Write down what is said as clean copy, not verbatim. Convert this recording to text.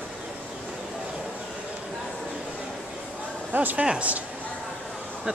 That was fast.